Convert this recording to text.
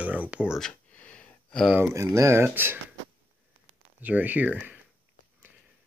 Other on the board. And that is right here.